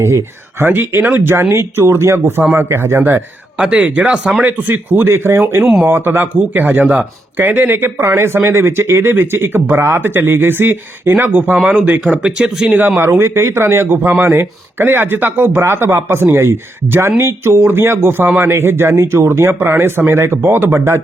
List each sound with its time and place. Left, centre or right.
0.0 s speech: right
0.7 s speech: right
3.6 s speech: centre
4.4 s speech: right
13.1 s speech: right